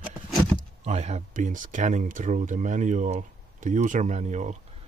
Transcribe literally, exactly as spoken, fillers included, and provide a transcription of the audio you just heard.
I have been scanning through the manual, the user manual.